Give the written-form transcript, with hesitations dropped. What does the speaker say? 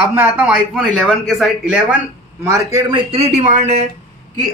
अब मैं आता हूँ आईफोन 11 के साइड। 11 मार्केट में इतनी डिमांड है कि।